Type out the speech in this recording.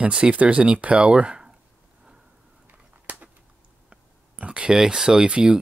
and see if there's any power. Okay, so if you